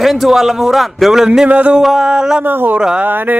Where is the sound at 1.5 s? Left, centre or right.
Right.